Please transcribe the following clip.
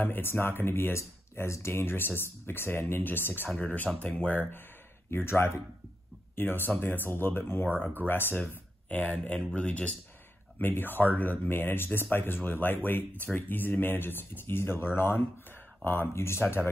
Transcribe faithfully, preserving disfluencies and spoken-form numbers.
It's not gonna be as, as dangerous as, like, say, a Ninja six hundred or something where you're driving, you know, something that's a little bit more aggressive and, and really just maybe harder to manage. This bike is really lightweight. It's very easy to manage. It's, it's easy to learn on. Um, you just have to have a